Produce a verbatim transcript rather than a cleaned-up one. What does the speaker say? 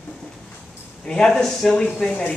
And he had this silly thing that he